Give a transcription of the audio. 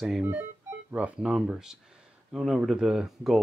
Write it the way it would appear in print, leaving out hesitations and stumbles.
Same rough numbers. Going over to the gold.